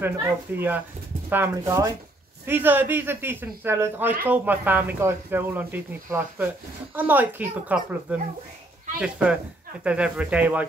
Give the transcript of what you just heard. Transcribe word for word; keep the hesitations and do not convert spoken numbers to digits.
Of the uh, Family Guy. These are these are decent sellers. I sold my Family Guy because they're all on Disney Plus, but I might keep a couple of them just for if there's ever a day where I